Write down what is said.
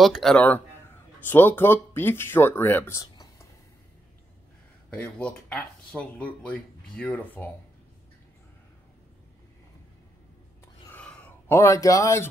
Look at our slow cooked beef short ribs. They look absolutely beautiful. All right, guys,